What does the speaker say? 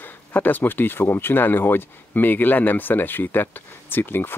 Hát ezt most így fogom csinálni, hogy még le nem szenesített citling.